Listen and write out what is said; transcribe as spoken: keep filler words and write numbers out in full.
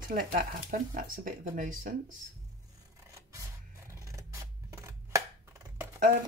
To let that happen. That's a bit of a nuisance. Um,